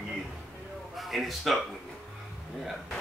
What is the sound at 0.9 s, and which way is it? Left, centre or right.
Speech, centre.